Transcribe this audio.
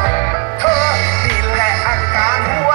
เธอนี่แหละอาการหัว